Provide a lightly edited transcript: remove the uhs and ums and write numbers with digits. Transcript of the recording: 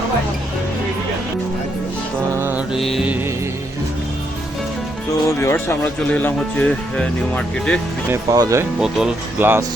তো ভিউয়ার্স, আমরা চলে এলাম হচ্ছে নিউ মার্কেটে। এখানে পাওয়া যায় বোতল, গ্লাস।